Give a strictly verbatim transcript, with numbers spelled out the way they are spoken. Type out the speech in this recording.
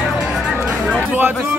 Bonjour à tous.